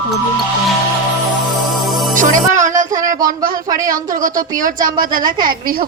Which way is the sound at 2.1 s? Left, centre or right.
Right.